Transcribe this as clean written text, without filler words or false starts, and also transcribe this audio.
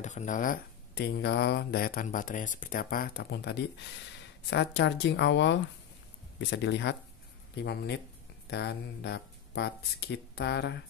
Ada kendala, tinggal daya tahan baterainya seperti apa. Namun tadi saat charging awal bisa dilihat 5 menit dan dapat sekitar